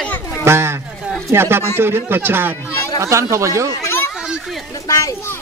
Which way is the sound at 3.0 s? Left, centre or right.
Right.